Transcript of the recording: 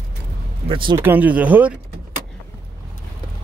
Let's look under the hood.